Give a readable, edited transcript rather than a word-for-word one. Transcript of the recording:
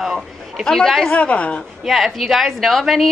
If you guys have that. Yeah, if you guys know of any